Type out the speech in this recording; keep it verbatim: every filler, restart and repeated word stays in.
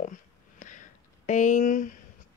één,